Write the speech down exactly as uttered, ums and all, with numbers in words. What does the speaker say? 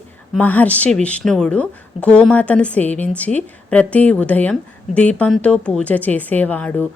మహర్షి విష్ణువుడు గోమాతను సేవించి ప్రతి ఉదయం దీపంతో పూజ చేసేవాడు.